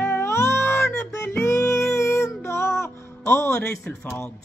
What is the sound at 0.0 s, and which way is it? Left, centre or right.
Music, left.